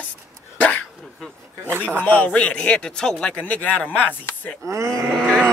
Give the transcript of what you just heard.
Or leave them all red, head to toe, like a nigga out of Mozzie set.